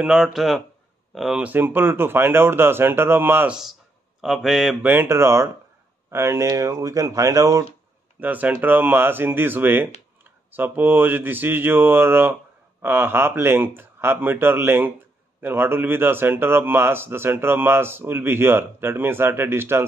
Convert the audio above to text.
Not simple to find out the center of mass of a bent rod, and we can find out the center of mass in this way. Suppose this is your half length, half meter length, then what will be the center of mass? The center of mass will be here, that means at a distance.